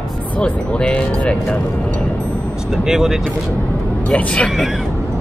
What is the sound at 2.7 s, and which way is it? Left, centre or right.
Speech, centre.